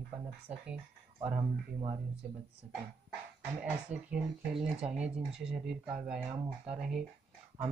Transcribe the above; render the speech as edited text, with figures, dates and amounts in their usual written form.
पनप सकें और हम बीमारियों से बच सकें। हमें ऐसे खेल खेलने चाहिए जिनसे शरीर का व्यायाम होता रहे। हम।